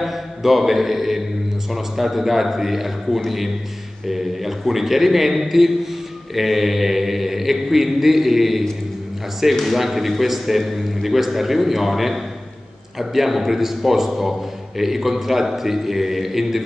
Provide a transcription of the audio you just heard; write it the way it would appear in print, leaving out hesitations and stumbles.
Dove sono stati dati alcuni chiarimenti e quindi a seguito anche di questa riunione abbiamo predisposto i contratti.